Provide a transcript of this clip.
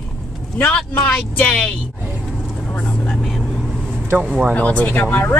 Not my day. I'm gonna run over that man. Don't run over him. I will take out my